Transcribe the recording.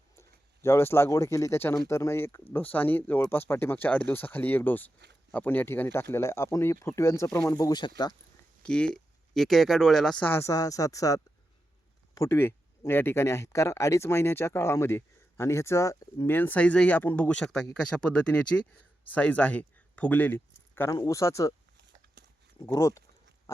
ज्यावेळेस लागवड केली त्याच्यानंतर एक डोस आणि जवळपास पाठीमागच्या 8 दिवसाखाली एक डोस आपण या ठिकाणी टाकलेला आहे. आपण हे फुटव्यांचं प्रमाण बघू शकता की एका एका डोळ्याला 6-6, 7-7 फुटवे या ठिकाणी आहेत, कारण 2.5 महिन्याच्या काळामध्ये. आणि ह्याचा मेन साईजही आपण बघू शकता की कशा पद्धतीने याची साईज आहे फुगलेली, कारण ऊसाचं ग्रोथ.